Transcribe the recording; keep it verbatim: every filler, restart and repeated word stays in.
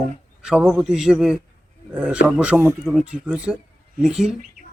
সভাপতি হিসেবে আহ, সর্বসম্মতিক্রমে ঠিক হয়েছে নিখিল।